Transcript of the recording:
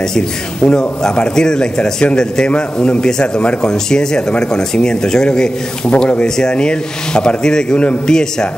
Es decir, uno a partir de la instalación del tema, uno empieza a tomar conciencia, a tomar conocimiento. Yo creo que un poco lo que decía Daniel, a partir de que uno empieza